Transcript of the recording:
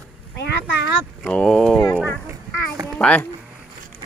ไปหาปลาครับ โอ้ ไป